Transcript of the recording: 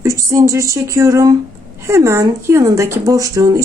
3 zincir çekiyorum. Hemen yanındaki boşluğun